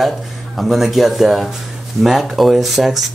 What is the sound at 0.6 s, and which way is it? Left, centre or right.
Speech, centre.